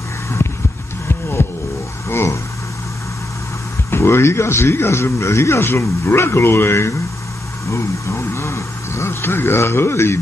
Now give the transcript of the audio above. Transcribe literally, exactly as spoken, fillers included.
Oh, huh. Well, he got some, he got some, he got some record over there, ain't he? Oh, don't know. I think I heard he.